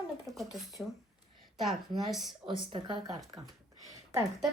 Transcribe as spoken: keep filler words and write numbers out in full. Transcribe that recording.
Наприклад, ось цю. Так, у нас ось така картка. Так, тепер.